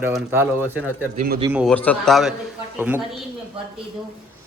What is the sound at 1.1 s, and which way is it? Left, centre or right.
Speech, right.